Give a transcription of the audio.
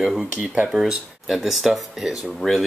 Huki peppers. That this stuff is really,